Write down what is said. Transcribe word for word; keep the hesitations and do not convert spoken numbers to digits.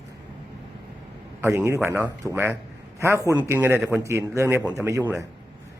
เอาอย่างนี้ดีกว่าเนาะถูกไหมถ้าคุณกินเงินเดือนจากคนจีนเรื่องนี้ผมจะไม่ยุ่งเลย